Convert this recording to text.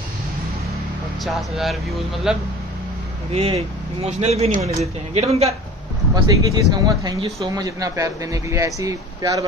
50,000 views, मतलब अरे emotional भी नहीं होने देते हैं। गेट बंद कर। बस एक ही चीज़ कहूँगा, thank you so much इतना प्यार देने के लिए। ऐसी प्यार।